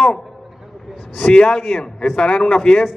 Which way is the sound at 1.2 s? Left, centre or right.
Left.